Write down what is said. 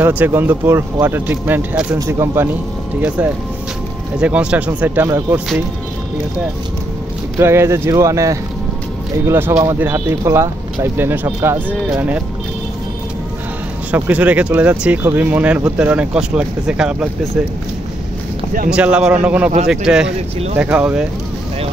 হচ্ছে Gandapur water treatment agency company, ঠিক আছে। এই যে কনস্ট্রাকশন সাইটটা আমরা করছি, ঠিক আছে। একটু আগে যে 01-এ এইগুলো সব আমাদের হাতেই খোলা, পাইপলাইনের সব কাজ, এখানের সব কিছু রেখে চলে যাচ্ছি। খুবই মনের ভিতরে অনেক কষ্ট লাগতেছে, খারাপ লাগতেছে। ইনশাল্লাহ আবার অন্য কোনো প্রজেক্টে দেখা হবে।